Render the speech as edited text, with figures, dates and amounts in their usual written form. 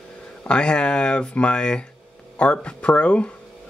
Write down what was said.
I have my ARP Pro.